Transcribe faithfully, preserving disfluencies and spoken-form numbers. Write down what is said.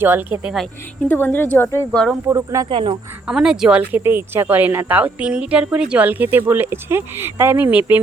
জল খেতে হয়। কিন্তু বন্ধুরা, যতই গরম পড়ুক না কেন আমার না জল খেতে ইচ্ছা করে না, তাও তিন লিটার করে জল খেতে বলেছে, তাই আমি মেপে।